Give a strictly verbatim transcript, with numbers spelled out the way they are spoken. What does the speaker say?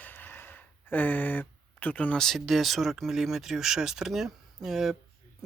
Е, Тут у нас іде сорок міліметрів шестерня. Е,